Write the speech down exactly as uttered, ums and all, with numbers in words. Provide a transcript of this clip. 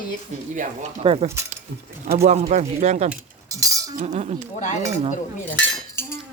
อีแบงผมว่า ไปไป เอาบวงไปแบ่งกัน อืมอืมอืม โอ้ได้เลยกระโดดมีเลย